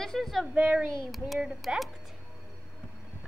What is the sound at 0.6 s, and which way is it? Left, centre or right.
Speech, centre.